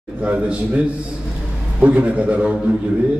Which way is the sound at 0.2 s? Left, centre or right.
Centre.